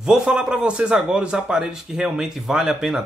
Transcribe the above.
Vou falar para vocês agora os aparelhos que realmente vale a pena.